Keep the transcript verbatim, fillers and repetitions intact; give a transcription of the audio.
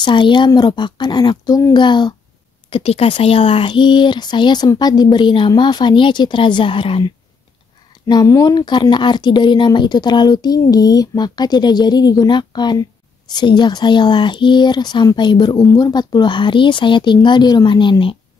Saya merupakan anak tunggal. Ketika saya lahir, saya sempat diberi nama Fania Citra Zahran. Namun karena arti dari nama itu terlalu tinggi, maka tidak jadi digunakan. Sejak saya lahir sampai berumur empat puluh hari, saya tinggal di rumah nenek.